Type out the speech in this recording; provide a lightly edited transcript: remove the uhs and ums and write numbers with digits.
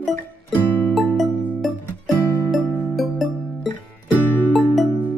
(no speech)